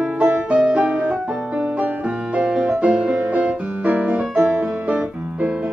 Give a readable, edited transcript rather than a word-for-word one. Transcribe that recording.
(no speech)